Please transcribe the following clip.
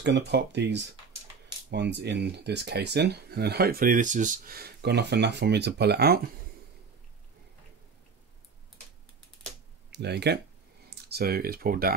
Going to pop these ones in this casing, and then hopefully this has gone off enough for me to pull it out. There you go. So it's pulled that